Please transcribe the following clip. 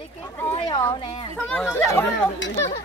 Oil nè.